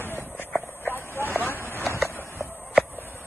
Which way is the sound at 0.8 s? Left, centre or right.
Left.